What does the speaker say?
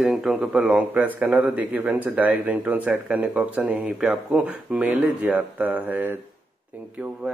Ringtone के ऊपर long press करना। तो देखिए friends, direct ringtone set करने का ऑप्शन यहीं पे आपको मिल जाता है। Thank you.